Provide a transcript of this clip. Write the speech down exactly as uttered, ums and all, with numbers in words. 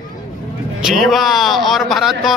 जीवा और भरत।